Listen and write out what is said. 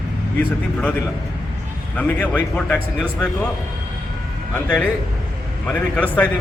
ಈ ಸತಿ ಬಿಡೋದಿಲ್ಲ. ನಮಗೆ white board taxi ನಿಲ್ಲಿಸಬೇಕು ಅಂತೇಳಿ ಮನವಿ ಕಳಿಸ್ತಾ ಇದ್ದೀವಿ.